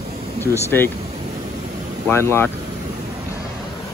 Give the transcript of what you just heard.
To a stake, line lock.